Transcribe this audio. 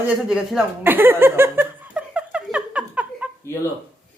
এসে জেগেছিলাম। কি হলো?